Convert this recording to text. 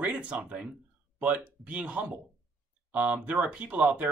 Great at something, but being humble. There are people out there.